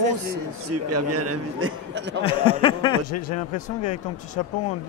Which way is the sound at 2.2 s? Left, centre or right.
Centre.